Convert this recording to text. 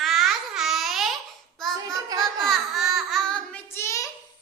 आज है. पप्पा, मम्मीची.